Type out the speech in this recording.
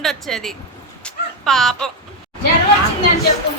వచ్చేది పాపం. జ్వరం వచ్చిందని చెప్పు.